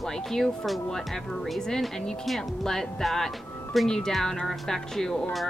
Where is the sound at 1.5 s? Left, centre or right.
Centre.